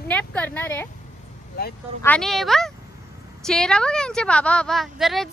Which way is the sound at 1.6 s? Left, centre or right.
Left.